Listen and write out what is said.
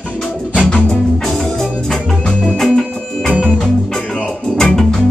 Get off.